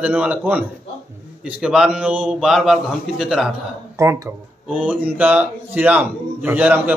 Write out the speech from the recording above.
देने वाला कौन है। इसके बाद में वो बार बार धमकी देते रहा था। कौन था वो? वो इनका श्रीराम, जो जयराम के।